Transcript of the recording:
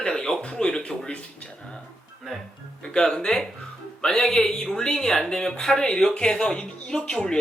내가 옆으로 이렇게 올릴 수 있잖아. 네. 그러니까 근데 만약에 이 롤링이 안 되면 팔을 이렇게 해서 이렇게 올려야.